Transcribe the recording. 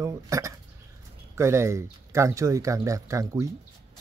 Cây này càng chơi càng đẹp càng quý.